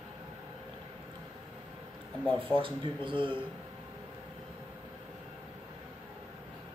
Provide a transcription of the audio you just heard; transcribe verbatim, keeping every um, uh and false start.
I'm about to fuck some people's up.